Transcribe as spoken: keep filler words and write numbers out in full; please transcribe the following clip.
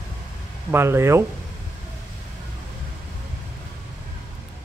Bà Liễu.